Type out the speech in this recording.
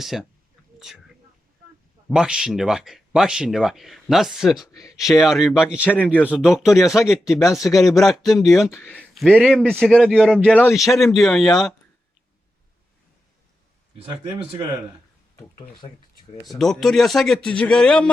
Sen. Bak şimdi bak. Bak şimdi bak. Nasıl şey arıyorum. Bak içerim diyorsun. Doktor yasak etti. Ben sigarayı bıraktım diyorsun. Vereyim bir sigara diyorum Celal, içerim diyorsun ya. Yasak değil mi sigara? Doktor yasak etti sigara yasak. Doktor yasak etti sigarayı ama.